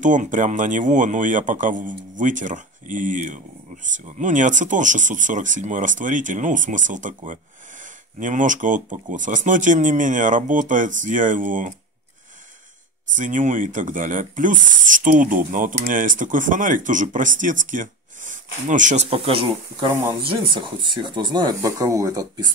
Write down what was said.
Прям на него, но я пока вытер и все. Ну, не ацетон, 647 растворитель, ну, смысл такой. Немножко вот покоцалось. Но, тем не менее, работает, я его ценю и так далее. Плюс, что удобно, вот у меня есть такой фонарик, тоже простецкий. Ну, сейчас покажу карман с джинса, хоть все, кто знает, боковой этот.